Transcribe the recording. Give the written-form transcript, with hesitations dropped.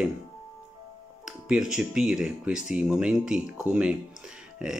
Percepire questi momenti come